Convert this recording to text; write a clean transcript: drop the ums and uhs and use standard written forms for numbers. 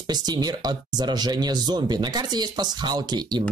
Спасти мир от заражения зомби. На карте есть пасхалки и